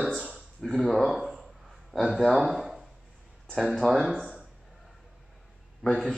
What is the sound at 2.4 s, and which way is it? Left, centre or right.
Speech, centre.